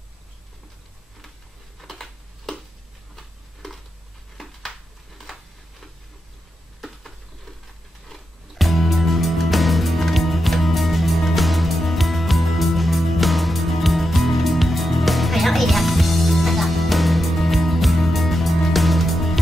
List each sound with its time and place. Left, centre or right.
1.8 s tick-tock: centre
3.2 s a sound: centre
8.1 s music: centre